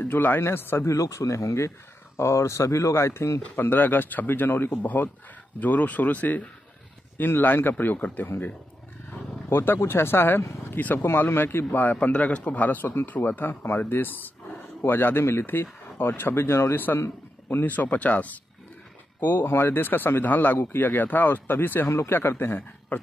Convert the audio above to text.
जो लाइन है सभी लोग सुने होंगे और सभी लोग I think 15 अगस्त 26 जनवरी को बहुत ज़ोरों शोरों से इन लाइन का प्रयोग करते होंगे। होता कुछ ऐसा है कि सबको मालूम है कि 15 अगस्त को भारत स्वतंत्र हुआ था, हमारे देश को आज़ादी मिली थी और 26 जनवरी सन 1950 को हमारे देश का संविधान लागू किया गया था। और तभी से हम लोग क्या करते हैं,